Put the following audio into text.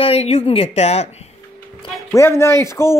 You can get that. We haven't done any school.